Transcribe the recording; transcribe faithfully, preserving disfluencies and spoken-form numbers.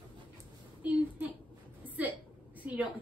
Hey, sit so you don't.